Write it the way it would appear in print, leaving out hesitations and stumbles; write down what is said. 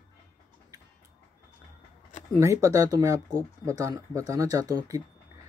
नहीं पता है तो मैं आपको बताना चाहता हूँ कि।